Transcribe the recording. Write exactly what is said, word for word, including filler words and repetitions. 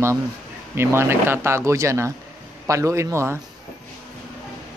Ma'am, may mga nagtatago dyan ha. Paluin mo ha.